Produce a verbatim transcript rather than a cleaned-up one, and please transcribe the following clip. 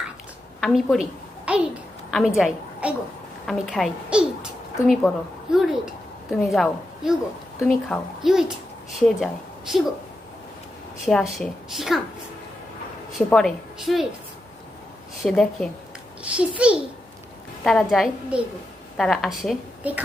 আমি পড়ি। I read. আমি যাই। I go. আমি খাই। Eat. তুমি পড়ো। You read. তুমি যাও। You go. তুমি খাও। You eat. সে যায়। She go. সে আসে। She comes. সে পড়ে। She reads. সে দেখে। She see. তারা যায়। They go. তারা আসে। They come.